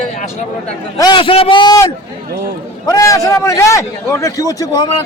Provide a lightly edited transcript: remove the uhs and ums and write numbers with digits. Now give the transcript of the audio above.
এই আসলে বল, ওরে আসলে বল, ওটা কি করছে? গোহমারা।